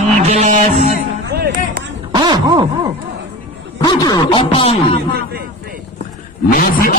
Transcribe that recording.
Jelas. Oh, 7 Opang. Masih.